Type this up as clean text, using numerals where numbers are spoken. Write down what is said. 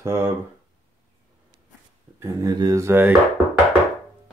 Tub, and it is a